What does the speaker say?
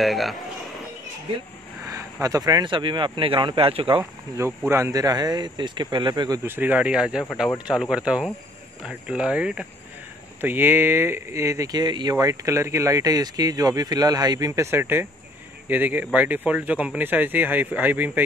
जाएगा। हाँ तो फ्रेंड्स, अभी मैं अपने ग्राउंड पे आ चुका हूँ, जो पूरा अंधेरा है। तो इसके पहले पे कोई दूसरी गाड़ी आ जाए, फटाफट चालू करता हूँ हेडलाइट। तो ये देखिए, ये वाइट कलर की लाइट है इसकी, जो अभी फ़िलहाल हाई बीम पे सेट है। ये देखिए, बाय डिफ़ॉल्ट जो कंपनी से आई थी हाई बीम पे।